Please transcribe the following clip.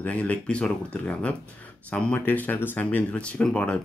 Leg பீஸோட கொடுத்துருக்காங்க. செம்ம டேஸ்ட்டாக இருக்குது. செம்மையாக இருந்துச்சு. சிக்கன் பக்கோடா.